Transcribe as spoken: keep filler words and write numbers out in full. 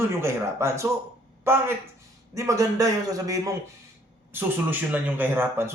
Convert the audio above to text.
Yung kahirapan. So, pangit, di maganda yung sasabihin mong susolusyonan yung kahirapan.